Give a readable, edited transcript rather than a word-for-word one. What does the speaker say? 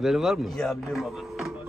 Haberin var mı? Ya biliyorum abi.